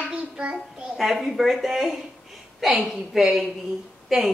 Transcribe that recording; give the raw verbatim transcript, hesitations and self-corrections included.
Happy birthday. Happy birthday. Thank you, baby. Thank